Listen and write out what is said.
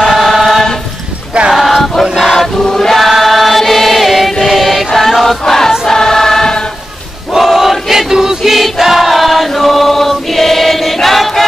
Campos naturales, déjanos pasar, porque tus gitanos vienen a.